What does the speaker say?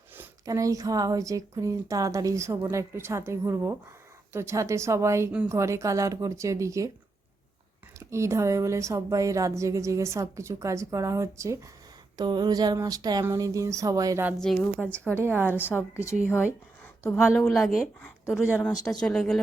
কেন এই খাওয়া হয়েছে, এক্ষুনি তাড়াতাড়ি শোবো না, একটু ছাতে ঘুরবো। তো ছাতে সবাই ঘরে কালার করছে ওদিকে, ঈদ হবে বলে সবাই রাত জেগে জেগে সব কিছু কাজ করা হচ্ছে। তো রোজার মাসটা এমনই দিন, সবাই রাত জেগেও কাজ করে আর সব কিছুই হয়, তো ভালোও লাগে। তো রোজার মাসটা চলে গেলে।